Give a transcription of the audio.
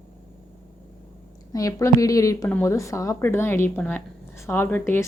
நான் எப்போதும் video edit பண்ணும்போது சாப்பிட்டுட்டு தான் எடிட் பண்ணுவேன். சாப்பிட்டு டேஸ்ட்.